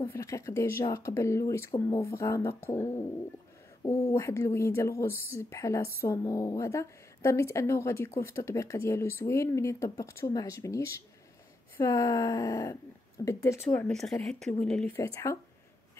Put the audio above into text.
في الرقيق déjà قبل وريتكم موف غامق وواحد اللوين ديال ال rose بحال ال saumon وهذا، ظنيت انه غادي يكون في التطبيق ديالو زوين، منين طبقته ما عجبنيش، ف بدلته وعملت غير هاد التلوينه اللي فاتحة.